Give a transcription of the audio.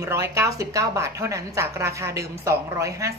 199 บาทเท่านั้นจากราคาเดิม